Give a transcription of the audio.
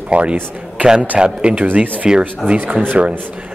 Parties can tap into these fears, these concerns.